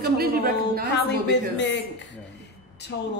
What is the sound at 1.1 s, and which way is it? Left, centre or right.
Speech, left.